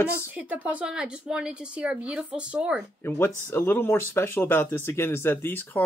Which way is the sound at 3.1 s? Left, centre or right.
Left.